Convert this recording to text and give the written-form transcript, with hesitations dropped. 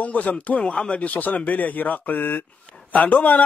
Ongoza Mtume Muhammad sallallahu alaihi wasallam mbele ya Hiraql. Ndio maana.